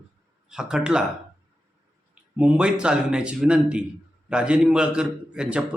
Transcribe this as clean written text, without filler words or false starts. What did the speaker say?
हा खटला मुंबईत चालविण्याची विनंती राजे निंबाळकर यांच्या.